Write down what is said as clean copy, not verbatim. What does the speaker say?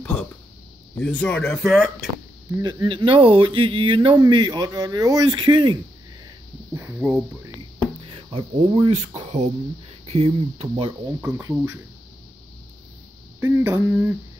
Pup. Is that a fact? No, you know me, I'm always kidding. Well, buddy, I've always came to my own conclusion. Ding dong.